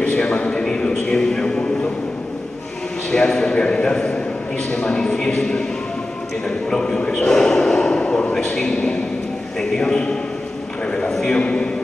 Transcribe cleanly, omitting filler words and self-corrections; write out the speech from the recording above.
Que se ha mantenido siempre oculto, se hace realidad y se manifiesta en el propio Jesús por designio de Dios, revelación.